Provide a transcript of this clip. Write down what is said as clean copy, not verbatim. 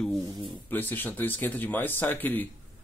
O PlayStation 3 esquenta demais, sai aquele.